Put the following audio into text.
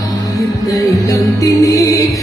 Na ilang tinig.